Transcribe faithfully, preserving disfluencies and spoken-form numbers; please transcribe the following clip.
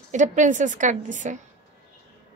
এটা প্রিন্সেস কাট দিছে।